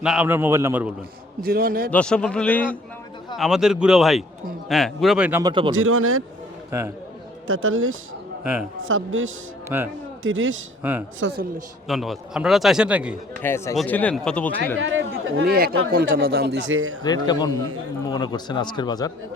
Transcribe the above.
না, আপনার mobile number বলবেন। 018। দর্শক মণ্ডলী, আমাদের গুড়া ভাই, হ্যাঁ গুড়া ভাই, নাম্বারটা বলুন। 018। হ্যাঁ। 43। হ্যাঁ। 26। হ্যাঁ। 30। হ্যাঁ। 46। ধন্যবাদ। আপনারা চাইছেন নাকি? হ্যাঁ, চাইছি। বলছিলেন, কত বলছিলেন? উনি 1,55,000 দাম দিছে। রেট কেমন মনে করছেন আজকের বাজার?